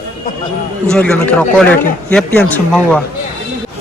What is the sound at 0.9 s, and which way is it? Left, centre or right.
A man's voice, centre.